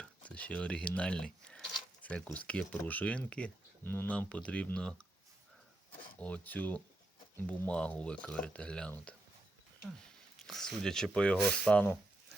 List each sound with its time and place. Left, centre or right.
0.0 s speech: centre
6.1 s speech: centre
9.1 s a sound: centre
10.3 s speech: centre